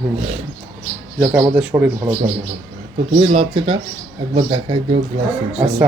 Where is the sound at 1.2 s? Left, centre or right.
Centre.